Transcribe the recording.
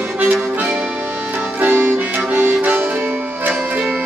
(no speech)